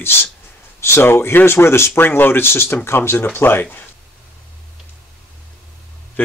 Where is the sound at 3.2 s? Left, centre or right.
Left.